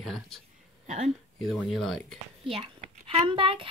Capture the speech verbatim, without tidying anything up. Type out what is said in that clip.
Hat. That one. You're the one you like. Yeah. Handbag.